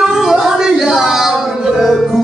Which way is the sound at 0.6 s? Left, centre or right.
Centre.